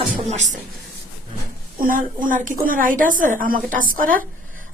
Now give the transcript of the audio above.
থাপ্পড় মারছে। ওনার কি কোনো রাইট আছে আমাকে টাচ করার?